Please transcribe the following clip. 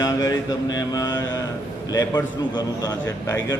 આગળ તમને એમાં લેપર્ડ્સનું ઘણું ત્યાં છે, ટાઈગર.